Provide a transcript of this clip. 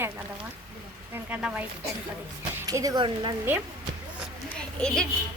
కదమ్మా, వెనకన్నా వైట్ కనపడి. ఇదిగోండి, ఇది.